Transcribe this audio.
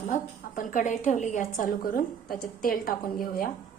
मग आपण कढई ठेवली गॅस चालू करून, त्याच्यात तेल टाकून घेऊया.